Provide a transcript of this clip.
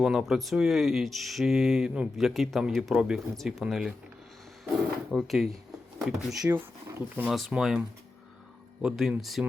Вона працює і чи, ну, який там є пробіг на цій панелі. Окей, підключив. Тут у нас маємо 1,17.